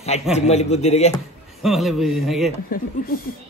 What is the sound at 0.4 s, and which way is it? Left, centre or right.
Speech, left.